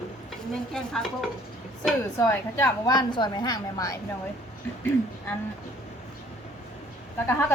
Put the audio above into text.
แมงแข้งคาโก้ ซื้อซอยเขาเจ้าเมื่อวานซอยแม่ห้างใหม่ๆพี่น้องเอ้ย อัน แล้วก็เฮาก็